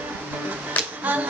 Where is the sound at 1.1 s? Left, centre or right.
Right.